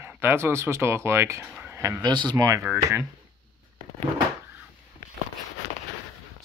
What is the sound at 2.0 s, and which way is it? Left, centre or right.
Speech, right.